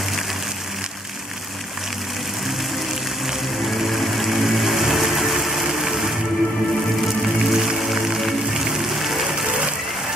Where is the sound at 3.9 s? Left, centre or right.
Centre.